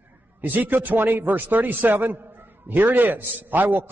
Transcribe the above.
Ezekiel 20, verse 37. Here it is. I will